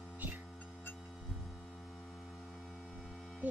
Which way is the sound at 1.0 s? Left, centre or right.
Centre.